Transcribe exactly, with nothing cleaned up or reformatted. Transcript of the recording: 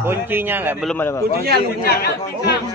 Kuncinya nggak belum ada, Bang. Kuncinya.